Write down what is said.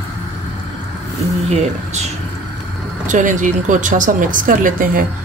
ये चलें जी, इनको अच्छा सा मिक्स कर लेते हैं।